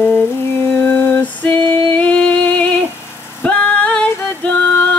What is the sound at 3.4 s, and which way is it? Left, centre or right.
Music, centre.